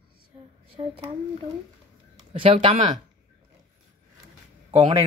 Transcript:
6 chấm đúng. 6 chấm à? Còn ở đây.